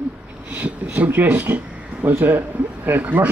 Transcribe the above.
Suggest was a commercial.